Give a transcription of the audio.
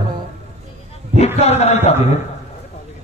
ধিক্কার জানাই তাদের।